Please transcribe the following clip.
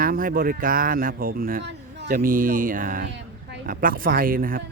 ำให้บริการนะครับผมนะจะมี ปลั๊กไฟนะครับ